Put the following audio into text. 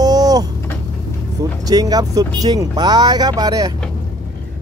สุดจริงครับสุดจริงไปครับมาเด้